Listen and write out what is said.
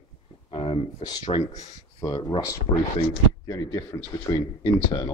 For strength, for rust proofing. The only difference between internal